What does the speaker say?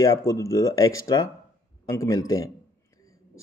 आपको एक्स्ट्रा अंक मिलते हैं।